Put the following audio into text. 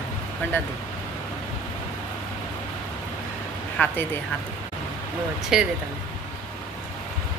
ফোনটা দে, হাতে দে, হাতে। ও ছেড়ে দে তাহলে।